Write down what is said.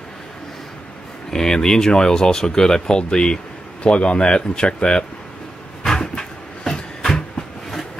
And the engine oil is also good. I pulled the plug on that and checked that.